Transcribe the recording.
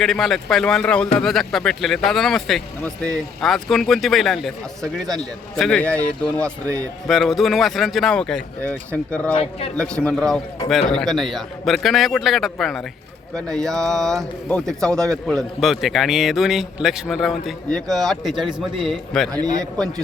गडी मालक पैलवान राहुल दादा जगताप भेटलेले. दादा नमस्ते. नमस्ते. आज कोणकोणती बैल आणले? आज सगळीच आणली आहेत. सगळी? कन्हैया आहेत, दोन वासरं आहेत. बरोबर, दोन वासरांची नावं काय? शंकरराव, लक्ष्मणराव आणि कन्हैया. बरं, कन्हैया कुठल्या गटात पळणार आहे? कन्हैया बहुतेक 14व्यात पळल. बहुतेक. आणि दोन्ही लक्ष्मणराव आणि ते? एक 48 मध्ये आहे आणि एक 25.